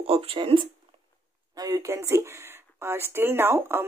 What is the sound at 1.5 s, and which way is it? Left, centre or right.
Speech, right.